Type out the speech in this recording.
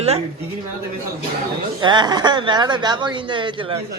হ্যাঁ, মেলাটা ব্যাপক এনজয় হয়েছিল।